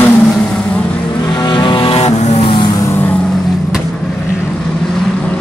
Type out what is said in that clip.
(no speech)